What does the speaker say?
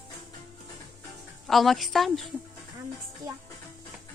Almak ister misin? Almak istiyorum.